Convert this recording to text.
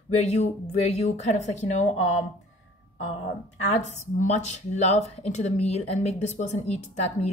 Where you kind of like, you know, adds much love into the meal and make this person eat that meal.